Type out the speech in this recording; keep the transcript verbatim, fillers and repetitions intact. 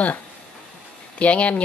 Thì anh em.